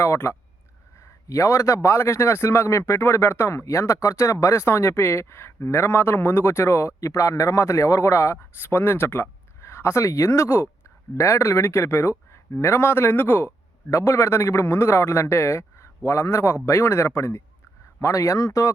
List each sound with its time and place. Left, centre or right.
0.0 s a man's voice: left